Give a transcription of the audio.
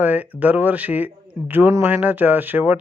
दरवर्षी जून महिन्याच्या शेवट.